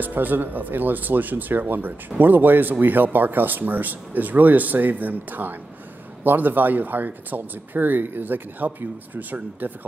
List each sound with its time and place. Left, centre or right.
0.0 s speech: right